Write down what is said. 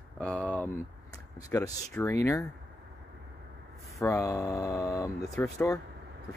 I just got a strainer from the thrift store for